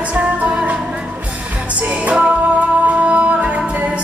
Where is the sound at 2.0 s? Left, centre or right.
Centre.